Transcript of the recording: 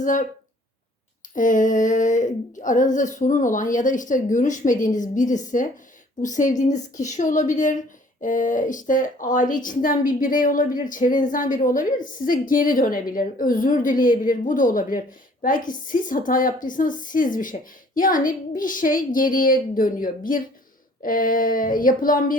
Aranızda sorun olan ya da işte görüşmediğiniz birisi, bu sevdiğiniz kişi olabilir, işte aile içinden bir birey olabilir, çevrenizden biri olabilir, size geri dönebilir, özür dileyebilir, bu da olabilir. Belki siz hata yaptıysanız siz bir şey. Yani bir şey geriye dönüyor. Bir yapılan bir